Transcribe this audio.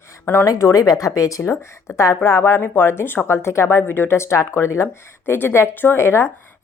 মানে অনেক জোরেই ব্যথা পেয়েছিল। তো তারপরে আবার আমি পরের দিন সকাল থেকে আবার ভিডিওটা স্টার্ট করে দিলাম। তো এই যে দেখছো এরা।